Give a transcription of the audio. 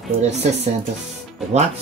É 60 watts.